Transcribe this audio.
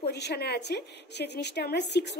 পজিশানে আছে, সে জিনিসটা আমরা 6।